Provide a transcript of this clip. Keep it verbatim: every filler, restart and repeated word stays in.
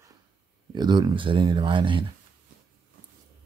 دول المثالين اللي معانا هنا.